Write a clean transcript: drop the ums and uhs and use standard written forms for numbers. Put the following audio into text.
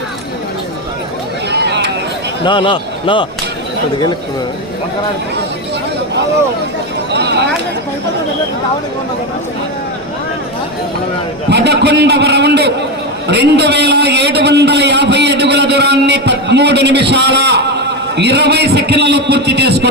నా నా నా కొద్దిగా వెనక్కు. 11వ రౌండ్ 2750 అడుగుల దూరాన్ని 13 నిమిషాల 20 సెకండ్లలో పూర్తి చేసుకున్నారు.